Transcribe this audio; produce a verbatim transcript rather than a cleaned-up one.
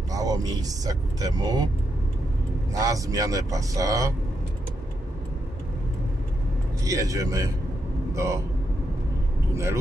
Mało miejsca ku temu na zmianę pasa. I jedziemy do tunelu.